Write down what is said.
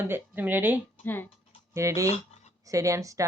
তুমি রেডি? হ্যাঁ। Ready, steady and start.